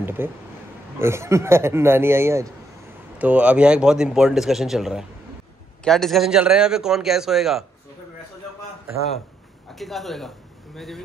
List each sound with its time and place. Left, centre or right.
0.0 s a man's voice: centre
9.8 s a man's voice: centre